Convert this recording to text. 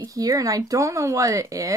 Here, and I don't know what it is.